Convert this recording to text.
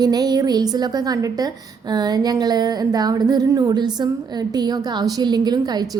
പിന്നെ ഈ റീൽസിലൊക്കെ കണ്ടിട്ട് ഞങ്ങൾ അവിടുന്ന് ഒരു നൂഡിൽസും ടീയും ഒക്കെ ആവശ്യമില്ലെങ്കിലും കഴിച്ചു.